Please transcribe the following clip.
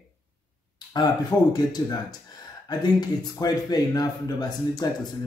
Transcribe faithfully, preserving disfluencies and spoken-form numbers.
Uh, before we get to that, I think it's quite fair enough into yoba sinicacisele.